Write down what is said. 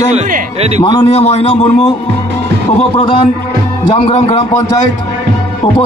মাননীয় ময়না মুর্মু, উপপ্রধান জামগ্রাম গ্রাম পঞ্চায়েত।